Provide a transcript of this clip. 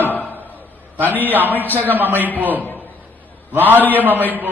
தனி அமைச்சகம் அமைப்போம், வாரியம் அமைப்போம்.